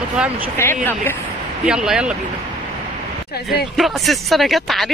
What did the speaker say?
المطاعم نشوف إيه اللي. يلا يلا بينا. رأس السنة جت علينا.